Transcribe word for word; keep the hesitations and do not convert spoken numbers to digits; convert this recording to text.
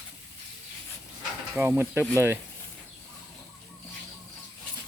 ก็มืดตึ๊บเลย